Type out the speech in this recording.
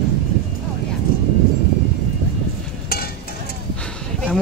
I'm